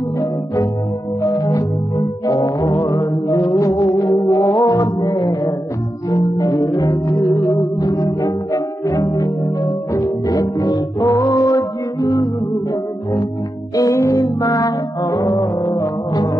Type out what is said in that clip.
For no one else will do. Let me hold you in my arms.